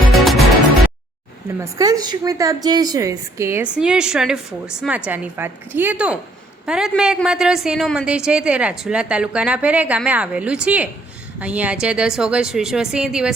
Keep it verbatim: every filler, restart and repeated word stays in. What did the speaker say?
નમસ્કાર દર્શક મિત્રો, આપ જોઈ છો S K S news twenty four. સમાચારની વાત કરીએ તો ભારતમાં એકમાત્ર સિંહનું મંદિર છે તે રાજુલા તાલુકાના ભેરે ગામે આવેલું છે. અહીંયા આજે દસ ઓગસ્ટ વિશ્વ સિંહ દિવસ.